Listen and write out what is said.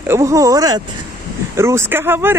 В город. Русскоговорящий.